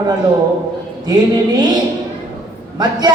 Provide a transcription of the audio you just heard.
దీనిని మధ్య.